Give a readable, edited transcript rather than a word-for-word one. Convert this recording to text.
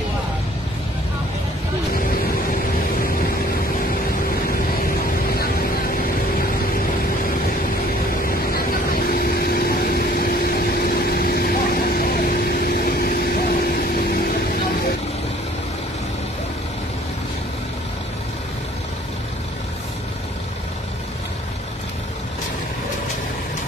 (no speech)